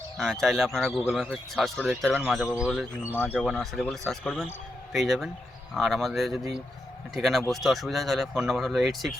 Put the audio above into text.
চাইলে আপনারা গুগল ম্যাপে সার্চ করে দেখতে পারবেন, মা জবা বলে, মা জবা নার্সারি বলে সার্চ করবেন, পেয়ে যাবেন। আর আমাদের যদি ঠিকানা বুঝতে অসুবিধা হয় তাহলে ফোন নাম্বার হলো 86।